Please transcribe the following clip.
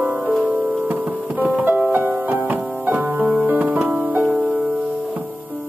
(no speech)